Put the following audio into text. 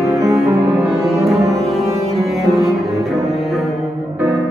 (no speech)